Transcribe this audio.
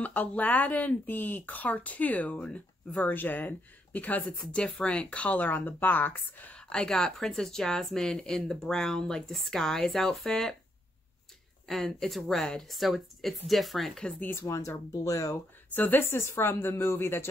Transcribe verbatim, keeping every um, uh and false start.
Aladdin, the cartoon version, because it's different color on the box. I got Princess Jasmine in the brown like disguise outfit, and it's red, so it's, it's different because these ones are blue. So this is from the movie that